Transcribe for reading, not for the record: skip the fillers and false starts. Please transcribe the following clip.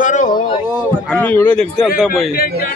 आम्ही व्हिडिओ देखते आता भाई.